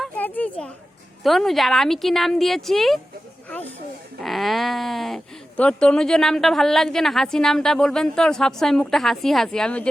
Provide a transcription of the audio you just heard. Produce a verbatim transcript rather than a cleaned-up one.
তনুজা। আর আমি কি নাম দিয়েছি? হ্যাঁ, তোর তনুজ নামটা ভালো লাগছে না হাসি নামটা বলবেন? তোর সবসময় মুখটা হাসি হাসি, আমি ওই জন্য।